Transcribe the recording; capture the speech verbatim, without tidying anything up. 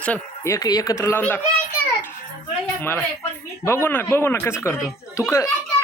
चल, एक एकत्र लावून दाखव मला. बघू ना, बघू ना कसं करतो तू. क.